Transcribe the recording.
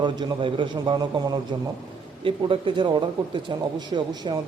জন্য, ভাইব্রেশন বাড়ানো কমানোর জন্য। এই প্রোডাক্টে যারা অর্ডার করতে চান, অবশ্যই অবশ্যই আমাদের।